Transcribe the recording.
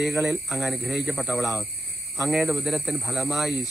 സ്ത്രീകളിൽ അങ്ങ് അനുഗ്രഹിക്കപ്പെട്ടവളാകും. അങ്ങയുടെ ഉദരത്തിൻ ഫലമായി.